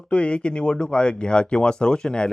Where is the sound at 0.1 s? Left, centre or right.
Left.